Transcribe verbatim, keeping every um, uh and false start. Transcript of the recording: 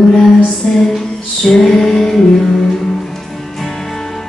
Horas de sueño.